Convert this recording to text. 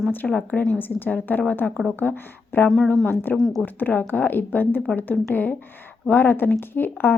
సంవత్సరాలు అక్కడే నివసించారు. తర్వాత అక్కడొక బ్రాహ్మణుడు మంత్రం గుర్తురాక ఇబ్బంది పడుతుంటే వారతనికి ఆ